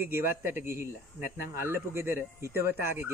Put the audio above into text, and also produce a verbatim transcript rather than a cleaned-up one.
ගෙවත්තට ගිහිල්ලා නැත්නම් අල්ලපු ගෙදර හිතවතාගේ.